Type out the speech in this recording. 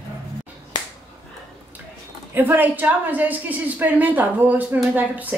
Eu falei tchau, mas eu esqueci de experimentar. Vou experimentar aqui pra vocês.